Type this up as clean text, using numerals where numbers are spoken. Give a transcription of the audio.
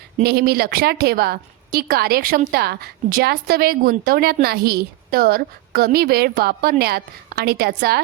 नेहमी लक्षात ठेवा की कार्यक्षमता जास्त वेळ गुंतवण्यात नाही, तर कमी वेळ वापरण्यात आणि त्याचा.